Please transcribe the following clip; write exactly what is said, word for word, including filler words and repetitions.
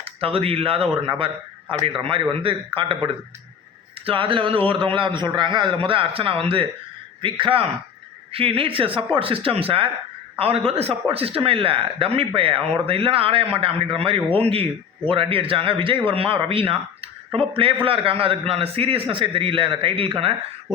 தகுதி இல்லாத ஒரு நபர் அப்படின்ற மாதிரி வந்து காட்டப்படுது. ஸோ அதில் வந்து ஒவ்வொருத்தவங்களா வந்து சொல்கிறாங்க. அதில் முதல் அர்ச்சனா வந்து, "Vikram, he needs a support system sir. அவனுக்கு வந்து சப்போர்ட் சிஸ்டமே இல்லை, டம்மி பையன் அவன், ஒருத்தன் இல்லைன்னா ஆடவே மாட்டேன்" அப்படின்ற மாதிரி ஓங்கி ஒரு அடி அடித்தாங்க. விஜய் வர்மா, ரவீனா ரொம்ப ப்ளேஃபுல்லாக இருக்காங்க. அதுக்கு நான் சீரியஸ்னஸே தெரியல அந்த டைட்டிலுக்கான.